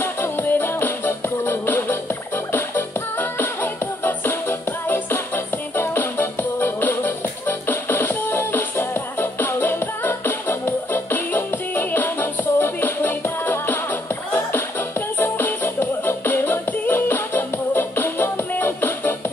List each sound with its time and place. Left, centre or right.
0.0 s music: left